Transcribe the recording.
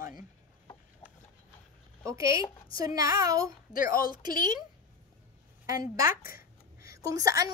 Okay, so now they're all clean and back. Kung saan